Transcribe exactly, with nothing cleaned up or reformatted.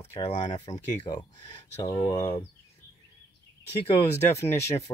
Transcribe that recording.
Carolina from Kiko. So uh, Kiko's definition for